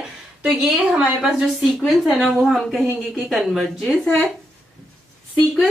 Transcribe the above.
तो ये हमारे पास जो सीक्वेंस है ना, वो हम कहेंगे कि कन्वर्जेस है। सीक्वेंस।